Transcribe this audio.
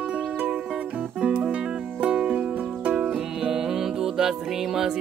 O mundo das rimas e